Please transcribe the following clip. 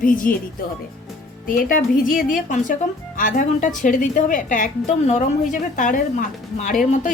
ভিজিয়ে দিতে হবে। তো এটা ভিজিয়ে দিয়ে কমসে কম আধা ঘন্টা ছেড়ে দিতে হবে। এটা একদম নরম হয়ে যাবে, তারের মাড়ের মতো।